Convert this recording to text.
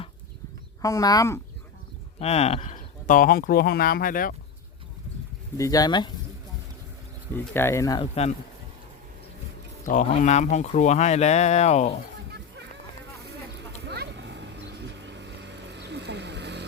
ห้องน้ำ ต่อห้องครัวห้องน้ำให้แล้ว ดีใจไหม ดีใจนะทุกท่าน ต่อห้องน้ำห้องครัวให้แล้ว